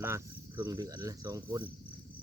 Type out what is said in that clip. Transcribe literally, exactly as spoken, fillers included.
หน้าครึ่งเดือนละสองคน